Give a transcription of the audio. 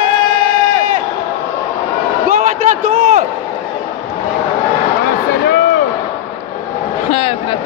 Boa, trator! É, trator.